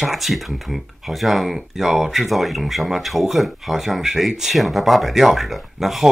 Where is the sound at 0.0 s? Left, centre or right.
Centre.